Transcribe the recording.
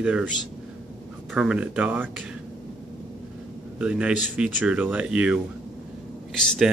There's a permanent dock. Really nice feature to let you extend.